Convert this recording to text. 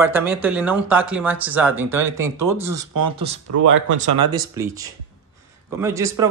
O apartamento ele não está climatizado, então ele tem todos os pontos para o ar-condicionado split. Como eu disse para